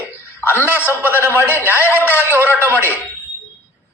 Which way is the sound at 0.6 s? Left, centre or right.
Right.